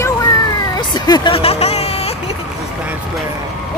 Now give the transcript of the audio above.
Viewers! This is Times Square.